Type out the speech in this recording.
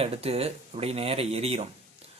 எடுத்து அப்படியே நேராக எரியிறோம்.